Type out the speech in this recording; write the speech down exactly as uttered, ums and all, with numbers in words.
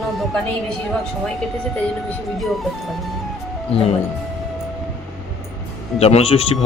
দোকানেই বেশিরভাগ সময় কেটেছে, তাই জন্য বেশি ভিডিও করতে পারিনি। হুম, জামাই ষষ্ঠী।